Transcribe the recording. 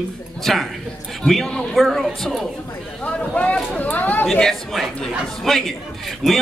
Turn. We on the world tour. Get that swing, ladies. Swing it. We